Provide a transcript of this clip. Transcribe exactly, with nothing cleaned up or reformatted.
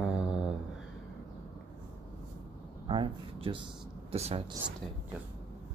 Uh, I've just decided to stay because.